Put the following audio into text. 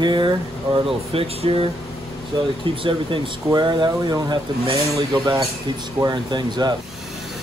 Here, our little fixture, so it keeps everything square. That way you don't have to manually go back and keep squaring things up.